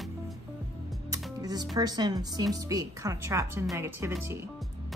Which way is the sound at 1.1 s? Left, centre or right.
Centre.